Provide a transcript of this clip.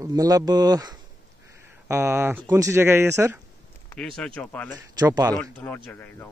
मतलब कौन सी जगह है ये सर? ये सर चौपाल है। चौपाल। धनौट जगह है गाँव।